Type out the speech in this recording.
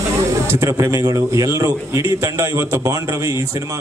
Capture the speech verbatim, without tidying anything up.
ಚಿತ್ರಪ್ರೇಮಿಗಳು ಎಲ್ಲರೂ, ಇಡೀ ತಂಡ ಇವತ್ತು ಬಾಂಡ್ ರವಿ ಈ ಸಿನಿಮಾ.